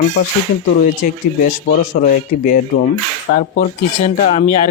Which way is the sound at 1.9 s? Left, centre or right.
Left.